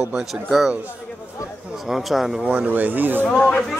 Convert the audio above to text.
Whole bunch of girls. So I'm trying to wonder where he's.